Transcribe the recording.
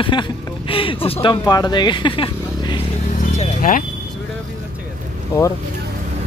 System पाड़ देंगे। हैं? और।